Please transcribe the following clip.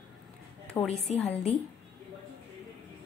थोड़ी सी हल्दी।